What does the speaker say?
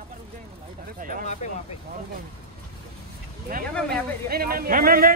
Ma'am.